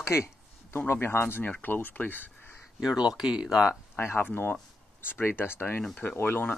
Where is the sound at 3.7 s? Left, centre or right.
Left.